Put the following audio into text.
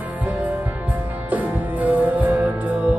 To your door.